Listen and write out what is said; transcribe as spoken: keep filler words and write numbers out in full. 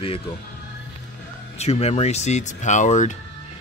Vehicle. Two memory seats, powered.